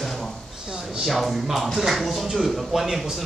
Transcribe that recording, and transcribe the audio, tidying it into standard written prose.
什么？小于嘛，这个国中就有的观念不是。